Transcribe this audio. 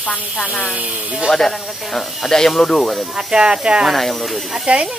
Depan sana. Oh, Ibu ada ayam lodo kata Bu. Ada. Mana ayam lodo itu? Ada ini.